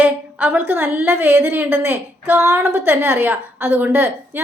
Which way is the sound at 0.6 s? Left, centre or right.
Right.